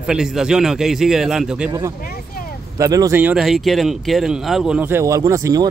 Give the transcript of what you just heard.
Felicitaciones, ok, sigue adelante, ok, papá. Gracias. Tal vez los señores ahí quieren algo, no sé, o alguna señora.